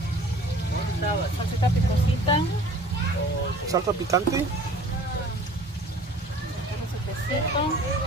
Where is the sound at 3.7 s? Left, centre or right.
Centre.